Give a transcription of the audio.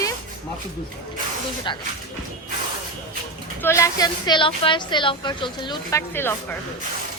মাত্র 200। 200 টাকা। চলে আসেন, sale offer, sale offer চলছে, লুটপাট সেল অফার।